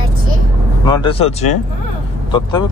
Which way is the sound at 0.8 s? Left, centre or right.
Centre.